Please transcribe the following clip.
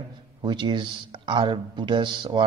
which is arbutus.